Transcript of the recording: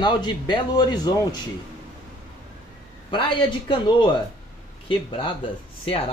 De Belo Horizonte. Praia de Canoa, Quebrada, Ceará.